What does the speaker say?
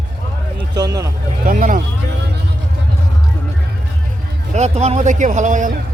চন্দনা। চন্দনা। দাদা, তোমার মধ্যে কে ভালো বাজালো?